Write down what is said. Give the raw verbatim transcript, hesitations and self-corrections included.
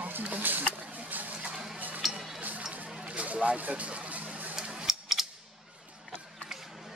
បន្លាយទឹក។